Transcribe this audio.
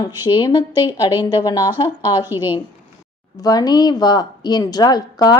க்ஷேமத்தை அடைந்தவனாக ஆகிறேன். வனே வா என்றால்.